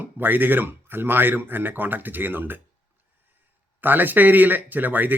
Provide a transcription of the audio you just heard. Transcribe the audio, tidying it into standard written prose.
വൈദികരും അൽമായരും എന്നെ കോണ്ടാക്ട് ചെയ്യുന്നുണ്ട്. തലശ്ശേരിയിലെ ചില വൈദികർ.